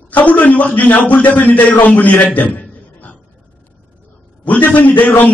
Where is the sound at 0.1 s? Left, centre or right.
Left.